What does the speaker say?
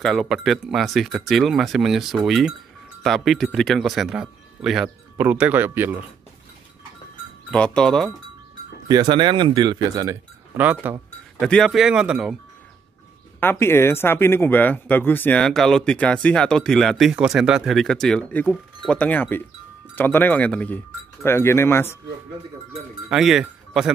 Kalau pedet masih kecil, masih menyusui, tapi diberikan konsentrat. Lihat, perutnya kayak piye, Lur. Roto toh? Biasanya kan ngendil biasanya. Roto. Jadi apike ngoten, Om. Apike sapi niku, Mbah, bagusnya kalau dikasih atau dilatih konsentrat dari kecil, iku wetenge apik. Contohnya kok ngeten iki. Kayak gini, Mas. 2 bulan 3 bulan iki. Ah nggih.